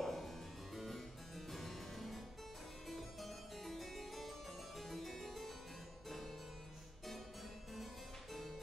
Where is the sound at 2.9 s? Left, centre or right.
Centre.